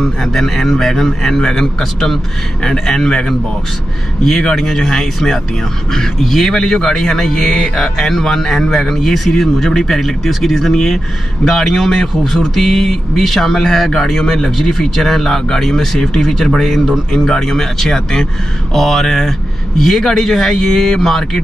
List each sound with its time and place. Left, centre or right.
0.2 s speech: centre
4.2 s speech: centre
7.5 s music: centre
8.0 s a man's voice: centre